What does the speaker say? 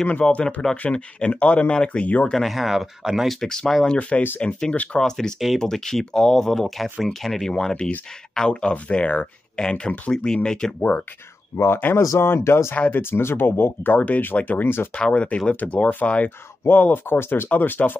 Him involved in a production, and automatically you're going to have a nice big smile on your face, and fingers crossed that he's able to keep all the little Kathleen Kennedy wannabes out of there and completely make it work. Well, Amazon does have its miserable woke garbage, like the Rings of Power that they live to glorify. Well, of course, there's other stuff.